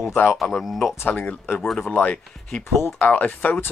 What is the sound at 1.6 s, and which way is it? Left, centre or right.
Speech, centre.